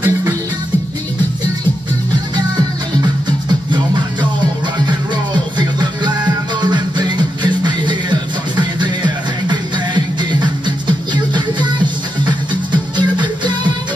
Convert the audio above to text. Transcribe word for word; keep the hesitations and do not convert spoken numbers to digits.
You're my doll, rock and roll, feel the glamour and pink. Kiss me here, touch me there, hanky panky. You can touch, you can play.